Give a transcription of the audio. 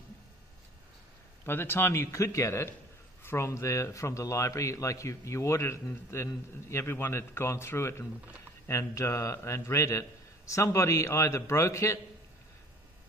By the time you could get it from the library, like you ordered it and everyone had gone through it and read it, somebody either broke it,